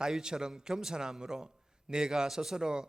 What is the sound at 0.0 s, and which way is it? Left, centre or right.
A man's voice, centre.